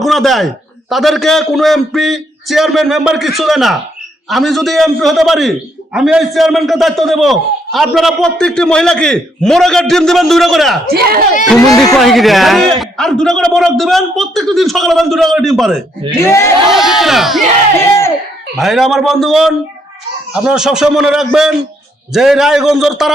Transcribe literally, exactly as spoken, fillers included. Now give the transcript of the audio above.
গুণা দেয়, তাদেরকে কোনো MP, chairman, member কিচ্ছু দেয় না। আমি যদি এমপি হতে পারি, আমি এই চেয়ারম্যানকে দায়িত্ব দেব, আপনারা প্রত্যেকটি মহিলাকে মোরগের ডিম দিবেন দুটো করে, হুমুন্দি কয় কিরা? আর দুটো করে মোরগ দিবেন, প্রত্যেকটি দিন সকালে দুটো করে ডিম পারে। ঠিক না? ভাইরা আমার, বন্ধুগণ, আপনারা সবসময় মনে রাখবেন যে রায়গঞ্জের তারা।